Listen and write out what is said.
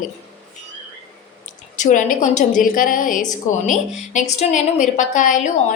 చూడండి, కొంచెం జీలకర్ర వేసుకొని నెక్స్ట్ నేను మిరపకాయలు.